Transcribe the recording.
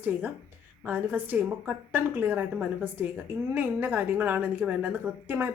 ചെയ്യുക. മാനിഫെസ്റ്റ് ചെയ്യുമ്പോൾ cut and clear ആയിട്ട് മാനിഫെസ്റ്റ് ചെയ്യുക. ഇന്ന ഇന്ന കാര്യങ്ങളാണ് എനിക്ക് വേണ്ടതെന്ന് കൃത്യമായി.